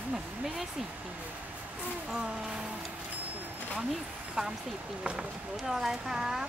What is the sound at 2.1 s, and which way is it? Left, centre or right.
Speech, centre.